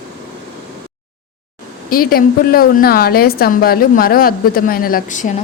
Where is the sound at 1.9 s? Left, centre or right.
Left.